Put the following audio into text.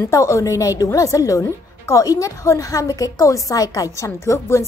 Tàu ở nơi này đúng là rất lớn, có ít nhất hơn 20 cái cầu dài cả trăm thước vươn.